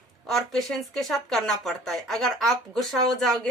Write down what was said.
और पेशेंस के साथ करना पड़ता है। अगर आप गुस्सा हो जाओगे।